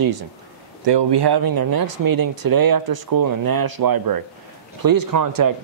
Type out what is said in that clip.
Season. They will be having their next meeting today after school in the Nash Library. Please contact